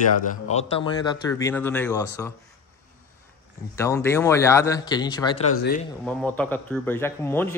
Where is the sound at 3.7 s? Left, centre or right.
Centre.